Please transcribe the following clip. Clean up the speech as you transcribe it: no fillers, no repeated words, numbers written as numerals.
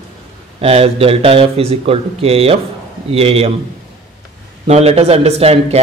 As delta F is equal to KF AM. Now let us understand.